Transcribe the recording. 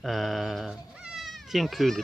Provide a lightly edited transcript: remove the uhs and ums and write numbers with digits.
เที่ยงคืนหรือ